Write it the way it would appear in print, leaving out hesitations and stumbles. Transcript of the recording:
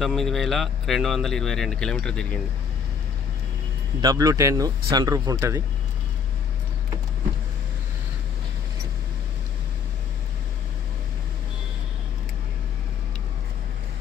9,222 kilometre తిరిగింది. W10 sun roof ఉంటుంది.